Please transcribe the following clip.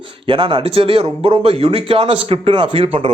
ஏன்னா நடிச்சதுலேயே ரொம்ப ரொம்ப யூனிக்கான ஸ்கிரிப்ட் நான் ஃபீல் பண்ணுறேன்.